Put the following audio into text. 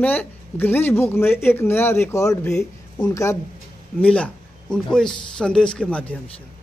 में Guinness book में एक नया रिकॉर्ड भी उनका मिला उनको इस संदेश के माध्यम से।